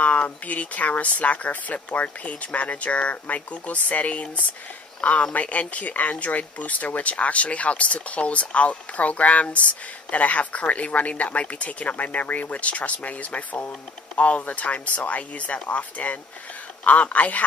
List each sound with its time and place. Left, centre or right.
0.0 s speech: left